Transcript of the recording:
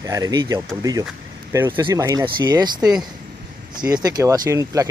Arenilla o polvillo. Pero usted se imagina, si este que va así en plaqueta.